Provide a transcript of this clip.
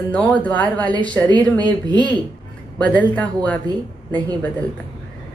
नौ द्वार वाले शरीर में भी बदलता हुआ भी नहीं बदलता।